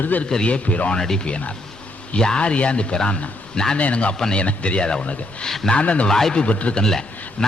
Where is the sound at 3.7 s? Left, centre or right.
Left.